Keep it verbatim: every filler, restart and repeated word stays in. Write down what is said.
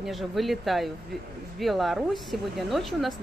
Сегодня же вылетаю в Беларусь. Сегодня ночью у нас.